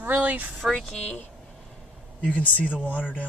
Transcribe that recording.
Really freaky. You can see the water down.